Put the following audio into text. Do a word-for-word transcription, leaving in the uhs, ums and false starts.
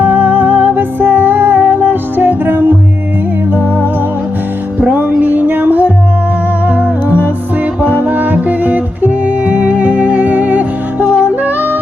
Весела, щедра, мила, промінням грала, сипала квітки. Вона.